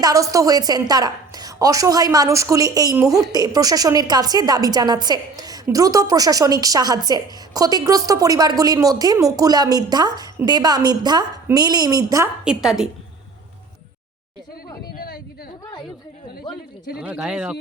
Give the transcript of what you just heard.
দ্বারস্থ হয়েছেন তারা। অসহায় মানুষগুলি এই মুহূর্তে প্রশাসনের কাছে দাবি জানাচ্ছে দ্রুত প্রশাসনিক সাহায্যের। ক্ষতিগ্রস্ত পরিবারগুলির মধ্যে মুকুলা মিদ্যা, দেবা মিদ্যা, মিলি মিদ্যা ইত্যাদি। আমার গায়ে।